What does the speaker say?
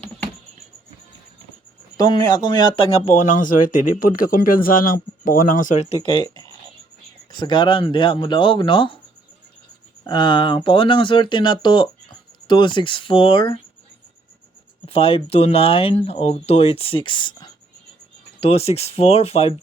Tong akong ihatag nga paunang swerte, di pod ka kumpiyansa ng paunang swerte kay kasagaran diha mo daog, no? Ang paunang swerte nato 264, 529 og 286. 264, 5.